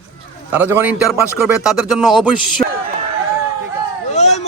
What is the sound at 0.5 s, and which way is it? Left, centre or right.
A man's voice, centre.